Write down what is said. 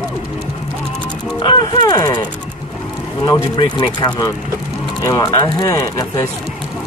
Na wode brake ne ka ho. Ɛwa ahɛn na first.